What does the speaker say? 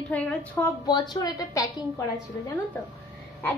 হয়ে গেল। 6 বছর এটা প্যাকিং করা ছিল জানো তো।